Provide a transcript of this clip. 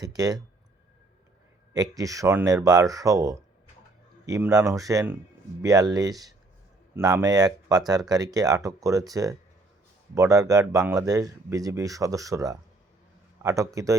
থেকে একটি স্বর্ণের বার সহ ইমরান হোসেন ৪২ নামে এক পাচারকারীকে আটক করেছে border guard Bangladesh BGB সদস্যরা। আটককৃত।